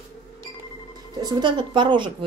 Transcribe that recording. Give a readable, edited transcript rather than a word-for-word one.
То есть вот этот порожек вы